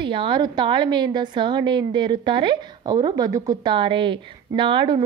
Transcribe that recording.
ಯಾರು ತಾಳ್ಮೆಯಿಂದ ಸಹನೆಯಿಂದ ಇರುತ್ತಾರೆ ಅವರು ಬದುಕುತ್ತಾರೆ. ನಾಡು.